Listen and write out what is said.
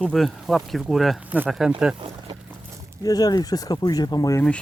Suby, łapki w górę na zachętę. Jeżeli wszystko pójdzie po mojej myśli.